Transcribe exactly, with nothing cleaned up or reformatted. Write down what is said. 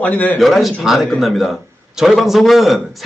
아니네. 열한 시 반에 끝납니다. 저희 방송은.